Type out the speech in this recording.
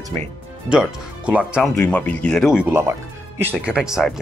Etmeyin. 4. Kulaktan duyma bilgileri uygulamak. İşte köpek sahipleri.